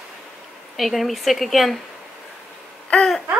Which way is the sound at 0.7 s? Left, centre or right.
Centre.